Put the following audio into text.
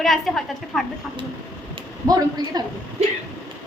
করে আসছে, হয়তো আজকে থাকবে, থাকবো না। বহরমপুরে গিয়ে থাকবো।